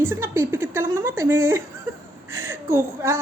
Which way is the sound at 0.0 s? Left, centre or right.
Centre.